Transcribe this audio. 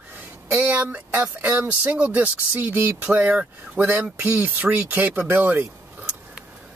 AM, FM, single disc CD player with MP3 capability.